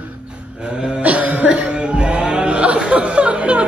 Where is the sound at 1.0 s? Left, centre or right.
Right.